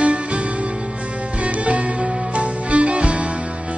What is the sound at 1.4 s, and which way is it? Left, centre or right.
Music, right.